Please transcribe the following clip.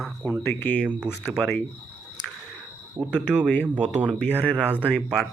কোনটিকে বুঝতে পারে? উত্তরটি হবে বর্তমান বিহারের রাজধানী পাটনা।